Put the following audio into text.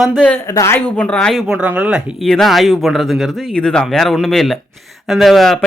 வந்து இந்த ஆய்வு பண்ணுறோம், ஆய்வு பண்ணுறாங்கல்ல, இதுதான் ஆய்வு பண்ணுறதுங்கிறது, இதுதான், வேறு ஒன்றுமே இல்லை. அந்த.